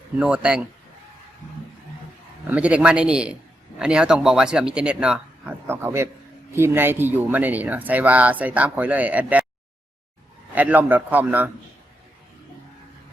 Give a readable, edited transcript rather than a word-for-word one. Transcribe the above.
No thanks มันจะเด้งมาในนี่ อันนี้เขาต้องบอกว่าเชื่อมอินเทอร์เน็ตเนาะ เขาต้องเข้าเว็บ พิมพ์ในที่อยู่มันในนี่เนาะ ใส่ว่าใส่ตามข่อยเลย adrom.com เนาะ